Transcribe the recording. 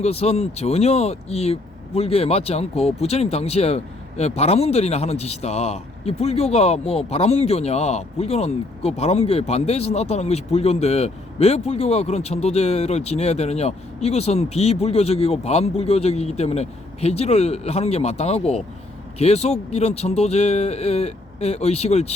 것은 전혀 이 불교에 맞지 않고 부처님 당시에 바라문들이나 하는 짓이다. 이 불교가 뭐 바라문교냐? 불교는 그 바라문교에 반대해서 나타난 것이 불교인데 왜 불교가 그런 천도제를 지내야 되느냐? 이것은 비불교적이고 반불교적이기 때문에 폐지를 하는 게 마땅하고, 계속 이런 천도제의 의식을